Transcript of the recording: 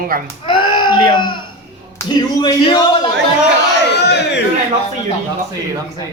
กัน เหลี่ยม หิวไง หิวอะไร ไงล็อกสี่อยู่ดี ล็อกสี่ล็อกสี่